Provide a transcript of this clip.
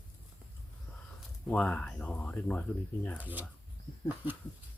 ว้ายเนาะ เด็กน้อยคนนี้คือยากอยู่วะ